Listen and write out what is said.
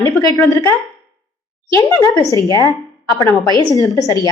மன்னிப்பு கேட்டு வந்திருக்க? என்னங்க பேசுறீங்க? அப்ப நம்ம பையன் செஞ்சது மட்டும் சரியா?